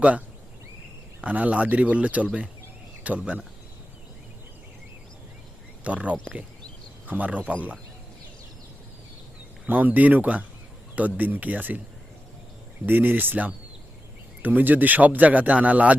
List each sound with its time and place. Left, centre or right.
1.2 s speech: right
5.8 s speech: right
9.6 s speech: right
12.8 s speech: right